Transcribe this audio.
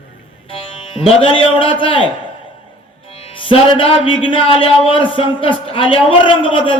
बदल एवढाच आहे, सरडा विघ्न आल्यावर, संकट आल्यावर रंग बदल.